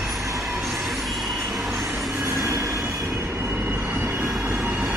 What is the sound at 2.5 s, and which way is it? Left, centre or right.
Train, right.